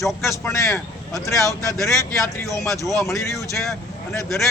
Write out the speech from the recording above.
ચોક્કસપણે અત્રે આવતા દરેક યાત્રીઓમાં જોવા મળી રહ્યું છે અને દરેક.